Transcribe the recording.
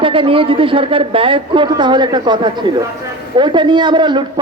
টাকা নিয়ে যদি সরকার ব্যয় করতো তাহলে একটা কথা ছিল, ওইটা নিয়ে আমরা লুটপাট।